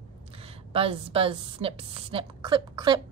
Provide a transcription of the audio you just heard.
Buzz, buzz, snip, snip, clip, clip.